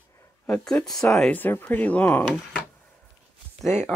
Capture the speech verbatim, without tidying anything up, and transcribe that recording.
A good size. They're pretty long. They are.